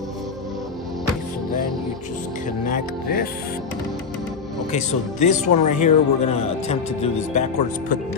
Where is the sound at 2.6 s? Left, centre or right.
Left.